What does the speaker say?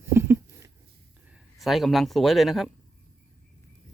ไซส์กำลังสวยเลยนะครับ